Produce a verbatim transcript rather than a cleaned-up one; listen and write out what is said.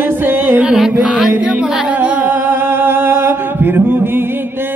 से हुए रिहा, फिर हुई।